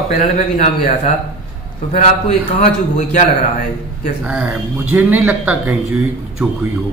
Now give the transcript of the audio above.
Panel में भी नाम गया था, तो फिर आपको ये कहाँ चूक हुई, क्या लग रहा है, कैसे? मुझे नहीं लगता कहीं चूक हुई हो।